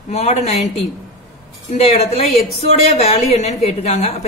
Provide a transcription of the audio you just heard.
Mod 19. இந்த இடத்துல x உடைய வேல்யூ என்னன்னு கேட்டிருக்காங்க. அப்ப